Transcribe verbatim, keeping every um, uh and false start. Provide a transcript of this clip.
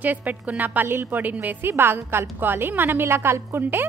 చేసి పెట్టుకున్న పల్లీల పొడిని వేసి బాగా కలుపుకోవాలి. మనం ఇలా కలుపుకుంటే